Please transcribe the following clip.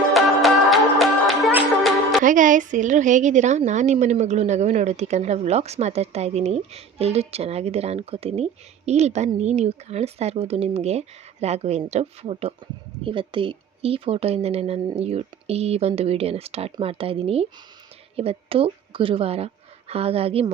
Hi guys, ಎಲ್ಲರೂ ಹೇಗಿದ್ದೀರಾ? ನಾನು ನಿಮ್ಮ ಮಗಳು ನಗುವಿನೊಡತಿ ಕನ್ನಡ ವ್ಲಾಗ್ಸ್ ಮಾತಾಡ್ತಾ ಇದ್ದೀನಿ. ಎಲ್ಲರೂ ಚೆನ್ನಾಗಿದ್ದೀರಾ ಅನ್ಕೋತೀನಿ. ಇಲ್ಲಿ ಬನ್ನಿ, ನೀವು ಕಾಣಿಸ್ತಾ ಇರ್ಬೋದು ನಿಮಗೆ ರಾಘವೇಂದ್ರ ಫೋಟೋ. ಇವತ್ತು ಈ ಫೋಟೋಯಿಂದನೇ ನಾನು ಈ ಒಂದು ವಿಡಿಯೋನ ಸ್ಟಾರ್ಟ್ ಮಾಡ್ತಾ ಇದ್ದೀನಿ. ಇವತ್ತು ಗುರುವಾರ, ಹಾಗಾಗಿ.